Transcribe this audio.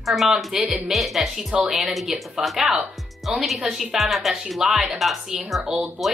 Her mom did admit that she told Anna to get the fuck out, only because she found out that she lied about seeing her old boyfriend.